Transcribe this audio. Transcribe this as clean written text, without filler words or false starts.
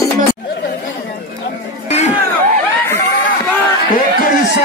एक।